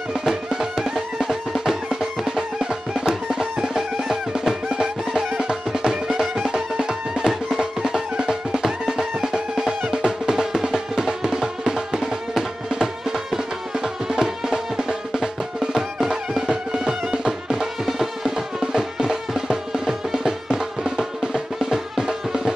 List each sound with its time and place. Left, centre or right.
0.2 s music: right
17.8 s music: centre
18.6 s music: right